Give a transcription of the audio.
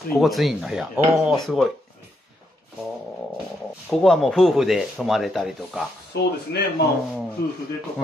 ここツインの部屋。おー、すごい。ここはもう夫婦で泊まれたりとか。そうですね。まあ、夫婦でとか。